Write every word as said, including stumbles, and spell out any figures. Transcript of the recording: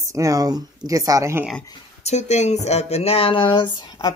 You know, gets out of hand. Two things of bananas. I